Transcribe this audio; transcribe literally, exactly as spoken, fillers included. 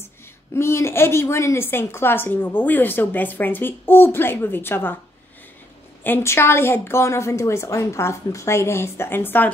Me and Eddie weren't in the same class anymore, but we were still best friends. We all played with each other. And Charlie had gone off into his own path and played and started.